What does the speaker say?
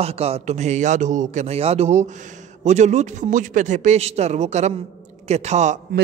का तुम्हें याद हो कि न याद हो। वो जो लुत्फ़ मुझ पे थे पेशतर, वो करम के था।